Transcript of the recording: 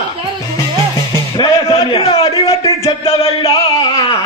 அடிவட்டி செத்த வைடா.